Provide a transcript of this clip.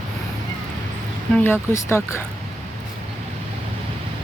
Ну, якось так.